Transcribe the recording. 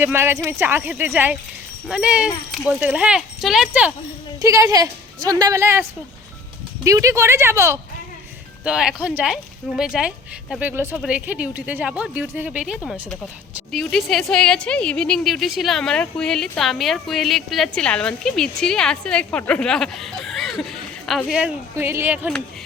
মার কাছে আমি চা খেতে যাই, মানে বলতে গেলে। হ্যাঁ চলে যাচ্ছ, ঠিক আছে, সন্ধ্যাবেলায় আসবো, ডিউটি করে যাব। তো এখন যাই, রুমে যাই, তারপর এগুলো সব রেখে ডিউটিতে যাব। ডিউটি থেকে বেরিয়ে তোমার সাথে কথা হচ্ছে। ডিউটি শেষ হয়ে গেছে, ইভিনিং ডিউটি ছিল আমার আর কুহেলি। তো আমি আর কুহেলি একটু যাচ্ছি লালবাঁধ। কি বিচ্ছিরি আসছে দেখ ফটোটা। আমি আর কুহেলি এখন।